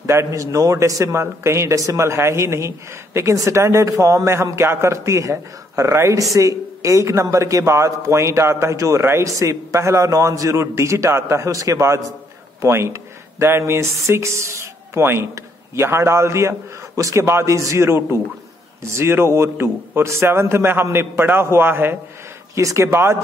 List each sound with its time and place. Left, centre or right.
0.0 s speech: right
22.6 s speech: right